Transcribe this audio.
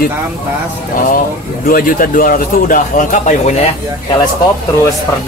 Hitam, tas, Oh, 2.200.000 itu udah lengkap aja pokoknya ya. Teleskop, terus.